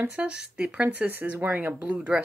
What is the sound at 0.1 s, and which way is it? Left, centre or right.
Speech, centre.